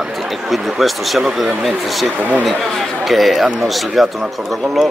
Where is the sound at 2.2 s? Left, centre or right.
Right.